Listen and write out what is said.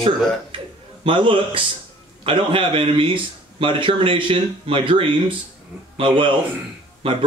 My looks, I don't have enemies, my determination, my dreams, my wealth, my